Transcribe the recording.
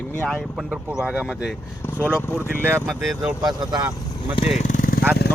मी आहे पंढरपूर भागामध्ये, सोलापूर जिल्ह्यामध्ये जवळपास आता म्हणजे आज.